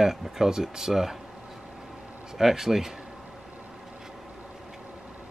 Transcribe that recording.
Because it's actually.